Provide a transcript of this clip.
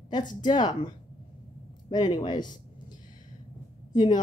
That's dumb. But anyways, you know,